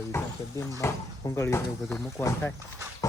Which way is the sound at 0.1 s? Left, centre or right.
Centre.